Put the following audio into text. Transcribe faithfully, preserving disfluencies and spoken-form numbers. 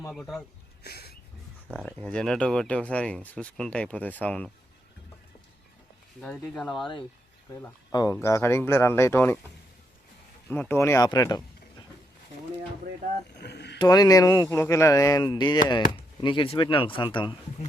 సరే, ఇక జనరేటర్ కొట్టి ఒకసారి చూసుకుంటే అయిపోతుంది సౌండ్. ఓ, కటింగ్ ప్లేయర్ అంటే టోనీ, మా టోనీ ఆపరేటర్. టోనీ, నేను ఇప్పుడు ఒకవేళ నేను డీజే నీకు ఇడిచిపెట్టినాను సొంతం.